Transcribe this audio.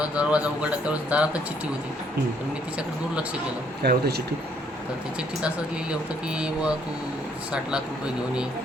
दरवाजा उघडला त्यावेळेस दारातच चिठ्ठी होती, पण मी तिच्याकडे दुर्लक्ष केलं. काय होतं चिठ्ठी? तर त्या चिठ्ठीत असंच लिहिलं होतं की बुवा तू 60 लाख रुपये घेऊन ये.